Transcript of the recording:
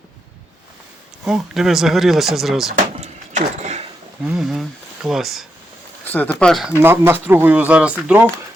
О, диви, загорілося зразу. Чітко. Угу. Клас. Все, тепер настругую зараз дров.